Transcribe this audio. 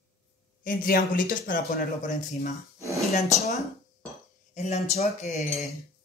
En triangulitos para ponerlo por encima. Y la anchoa, es la anchoa que